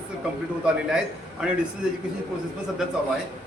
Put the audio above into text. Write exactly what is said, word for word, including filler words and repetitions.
Complete होत आलेले आहेत आणि distance education process पण सध्या चालू आहे.